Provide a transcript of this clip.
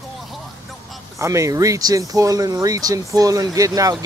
I mean, reaching, pulling, reaching, pulling, getting out.